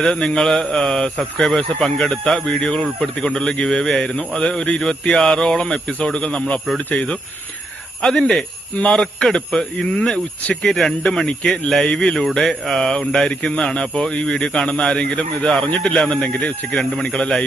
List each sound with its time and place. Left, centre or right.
0.0 s speech: centre
8.0 s speech: centre
11.3 s speech: centre
12.4 s speech: centre
15.1 s speech: left
16.0 s speech: centre